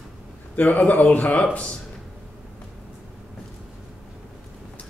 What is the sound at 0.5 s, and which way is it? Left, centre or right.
Speech, left.